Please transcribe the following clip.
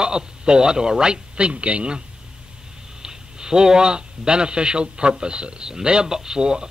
Of thought or right thinking for beneficial purposes. And therefore,